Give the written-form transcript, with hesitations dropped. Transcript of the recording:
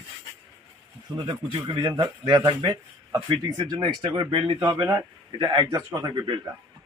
খুব সুন্দর একটা কুচি কুচি ডিজাইন দেওয়া থাকবে। আর ফিটিংসের জন্য এক্সট্রা করে বেল্ট নিতে হবে না, এটা অ্যাডজাস্ট করা থাকবে বেল্টটা।